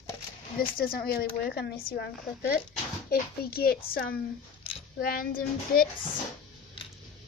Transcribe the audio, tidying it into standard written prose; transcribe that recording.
This doesn't really work unless you unclip it. If we get some random bits.